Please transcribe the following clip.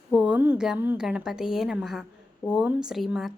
ఓం గం గణపతయే నమః. ఓం శ్రీమాత్రే.